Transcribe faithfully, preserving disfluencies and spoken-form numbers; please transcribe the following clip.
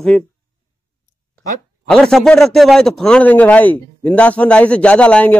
फिर अगर सपोर्ट रखते हो भाई तो फाड़ देंगे भाई, बिंदास फन राही से ज्यादा लाएंगे।